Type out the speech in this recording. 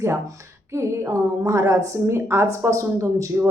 घ्या की महाराज, मी आजपासून तुमची.